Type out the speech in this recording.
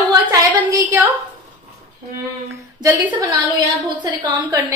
हुआ, चाय बन गई क्या? जल्दी से बना लो यार, बहुत सारे काम करने।